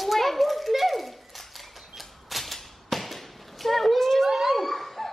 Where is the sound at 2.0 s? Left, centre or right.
Centre.